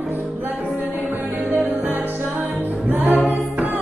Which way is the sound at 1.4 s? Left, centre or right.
Right.